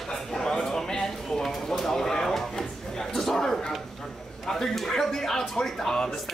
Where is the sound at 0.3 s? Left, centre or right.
Centre.